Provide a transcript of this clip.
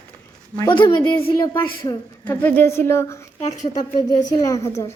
প্রথমে দিয়েছিল 500, তারপরে দিয়েছিল 100, তারপরে দিয়েছিল 1000।